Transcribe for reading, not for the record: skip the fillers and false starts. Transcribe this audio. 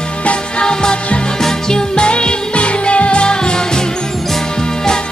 That's how much you made me love you.